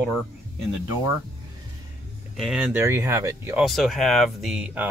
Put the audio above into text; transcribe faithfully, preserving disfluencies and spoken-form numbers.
Holder in the door. And there you have it. You also have the uh,